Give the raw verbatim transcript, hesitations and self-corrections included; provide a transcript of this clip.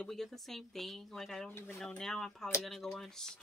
Did we get the same thing? Like, I don't even know now. I'm probably gonna go on.